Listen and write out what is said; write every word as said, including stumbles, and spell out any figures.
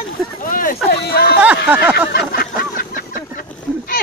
哎，